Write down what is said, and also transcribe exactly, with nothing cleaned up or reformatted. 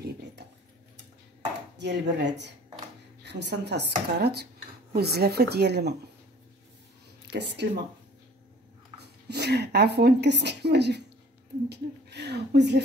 بعدا ديال البراد، خمسة نتاع السكرات والزلافه ديال الماء، كاس الماء عفوا كاس الماء وزلافه.